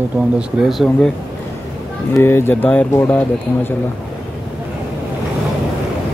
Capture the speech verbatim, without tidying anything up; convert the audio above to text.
तो हम दोस्त खैरियत से होंगे। ये जद्दा एयरपोर्ट है, देखें माशाल्लाह।